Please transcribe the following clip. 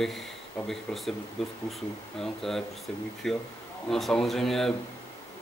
Abych prostě byl v plusu, jo, to je prostě můj cíl. No a samozřejmě.